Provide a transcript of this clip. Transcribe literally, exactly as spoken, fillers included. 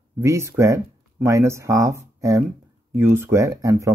v square minus half m u square, and from